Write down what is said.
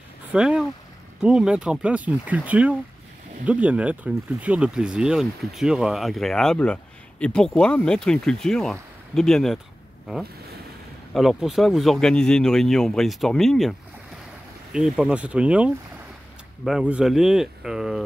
Faire pour mettre en place une culture de bien-être, une culture de plaisir, une culture agréable. Et pourquoi mettre une culture de bien-être, hein? Alors pour ça, vous organisez une réunion brainstorming. Et pendant cette réunion, vous allez